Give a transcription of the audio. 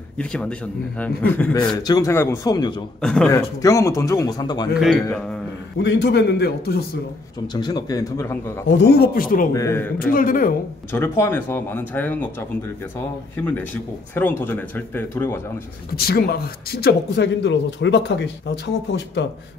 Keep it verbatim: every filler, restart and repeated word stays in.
이렇게 만드셨네, 사장님. 네, 지금 생각해보면 수업료죠. 네, 경험은 돈 주고 못 산다고 하니까. 그러니까. 오늘 인터뷰했는데 어떠셨어요? 좀 정신없게 인터뷰를 한 것 같아요. 어, 너무 바쁘시더라고요. 네, 엄청 잘 되네요. 저를 포함해서 많은 자영업자분들께서 힘을 내시고 새로운 도전에 절대 두려워하지 않으셨습니다. 지금 막 진짜 먹고 살기 힘들어서 절박하게 나 창업하고 싶다.